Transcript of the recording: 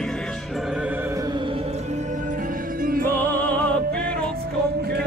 Na Pirotskom.